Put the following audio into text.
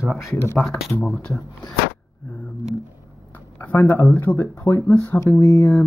Are actually at the back of the monitor. I find that a little bit pointless, having the